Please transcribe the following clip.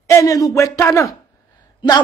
Ẹmwẹ ne uwẹ ta na, na